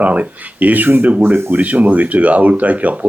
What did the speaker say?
യേശുവിന്റെ കൂടെ കുരിശും വഹിച്ച് ഗാഗുൽത്തായ്ക്ക്.